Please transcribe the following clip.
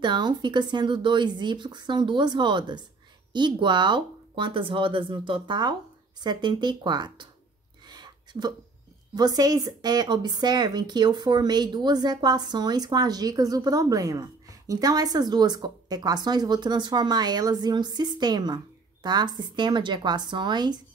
Então, fica sendo 2y, que são duas rodas. Igual, quantas rodas no total? 74. Vocês observem que eu formei duas equações com as dicas do problema. Então, essas duas equações, eu vou transformar elas em um sistema, tá? Sistema de equações.